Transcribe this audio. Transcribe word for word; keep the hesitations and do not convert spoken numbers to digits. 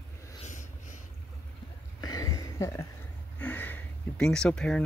You're being so paranoid.